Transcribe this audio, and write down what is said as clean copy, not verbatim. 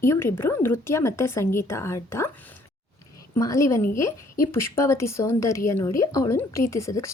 ಇವರಿಬ್ಬರು ನೃತ್ಯ ಮತ್ತು ಸಂಗೀತ ಆಡ್ತಾ ಮಾಲಿವನಿಗೆ ಈ ಪುಷ್ಪಾವತಿ ಸೌಂದರ್ಯ ನೋಡಿ ಅವಳನ್ನು ಪ್ರೀತಿಸೋದಕ್ಕೆ.